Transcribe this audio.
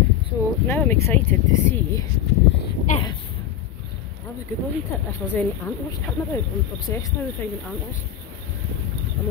So now I'm excited to see if, that was good, wasn't it? If there's any antlers cutting about. I'm obsessed now with finding antlers. I'm